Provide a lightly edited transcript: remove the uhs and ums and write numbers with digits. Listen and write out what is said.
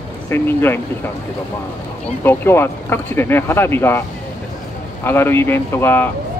1000人ぐらい見てきたんですけど、まあ本当今日は各地でね、花火が上がるイベントが。